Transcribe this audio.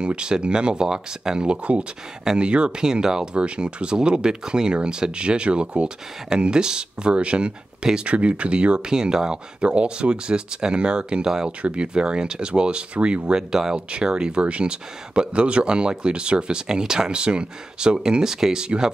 Which said Memovox and LeCoultre, and the European dialed version, which was a little bit cleaner and said Jaeger-LeCoultre. And this version pays tribute to the European dial. There also exists an American dial tribute variant, as well as three red dial charity versions, but those are unlikely to surface anytime soon. So in this case, you have